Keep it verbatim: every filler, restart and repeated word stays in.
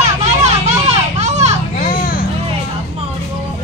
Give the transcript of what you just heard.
Bawa, bawa, bawa. Ha. Eh, tak mau dia bawa.